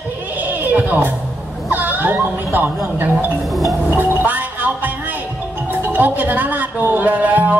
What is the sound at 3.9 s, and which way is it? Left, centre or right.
Music, right.